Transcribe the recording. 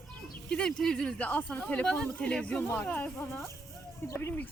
Gidelim televizyon izle. Al sana telefon mu televizyon mu artık. Ver bana. Benim.